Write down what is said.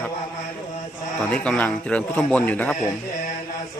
ตอนนี้กำลังเจริญพุทธมนต์อยู่นะครับผม